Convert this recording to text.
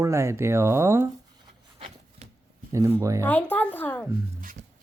골라야 돼요. 얘는 뭐예요? 라임 탕탕.